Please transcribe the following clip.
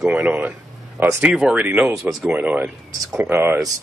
Going on. Steve already knows what's going on. It's